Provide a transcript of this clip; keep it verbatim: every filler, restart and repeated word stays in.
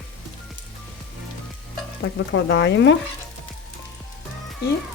Так, викладаємо. І